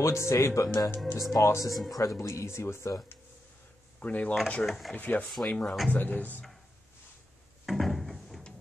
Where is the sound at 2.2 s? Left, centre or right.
Left.